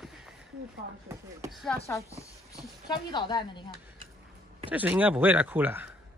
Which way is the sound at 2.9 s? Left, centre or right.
Centre.